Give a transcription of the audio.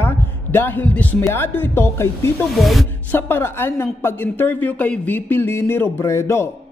Dahil dismayado ito kay Tito Boy sa paraan ng pag-interview kay VP Leni Robredo.